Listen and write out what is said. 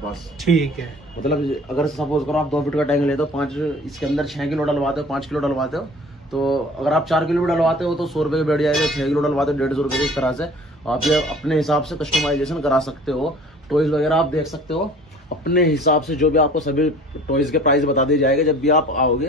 पास। ठीक है। मतलब अगर सपोज करो आप 2 फीट का टैंक लेते हो, 5 इसके अंदर 6 किलो डलवाते हो, 5 किलो डलवाते हो, तो अगर आप 4 किलो भी डलवाते हो तो 100 रुपये के बैठ जाएगा, 6 किलो डलवाते हो 150 रुपये के। इस तरह से आप ये अपने हिसाब से कस्टमाइजेशन करा सकते हो। टॉयज़ वगैरह आप देख सकते हो अपने हिसाब से, जो भी आपको सभी टॉयज़ के प्राइस बता दिए जाएंगे जब भी आप आओगे।